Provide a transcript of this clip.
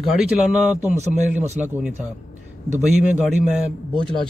गाड़ी चलाना तो मेरे लिए मसला कोई नहीं था। दुबई में गाड़ी मैं बहुत चला।